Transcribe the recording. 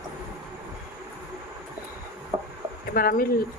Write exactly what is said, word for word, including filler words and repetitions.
এবার আমি।